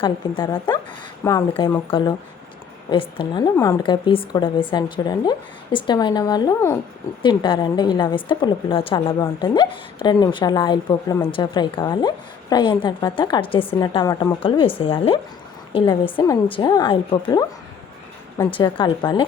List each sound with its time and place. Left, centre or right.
0.0 s a woman's voice: centre
18.5 s a woman's voice: left